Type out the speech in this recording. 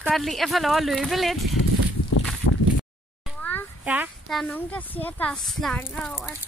Godt lide at få lov at løbe lidt. Mor, Ja. Der er nogen, der siger, at der er slanger over.